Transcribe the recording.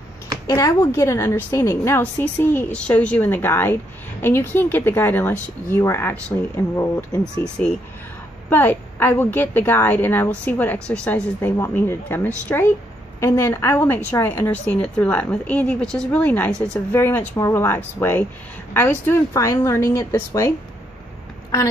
And I will get an understanding. Now, CC shows you in the guide, and you can't get the guide unless you are actually enrolled in CC. But I will get the guide and I will see what exercises they want me to demonstrate. And then I will make sure I understand it through Latin with Andy, which is really nice. It's a very much more relaxed way. I was doing fine learning it this way.